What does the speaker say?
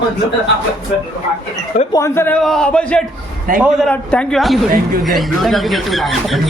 Sponsor आहे अभय शेठ. हो जरा thank you. हा. Thank you, thank you.